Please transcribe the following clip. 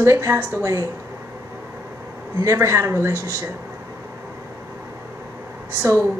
They passed away, never had a relationship. So